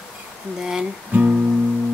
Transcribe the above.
And then.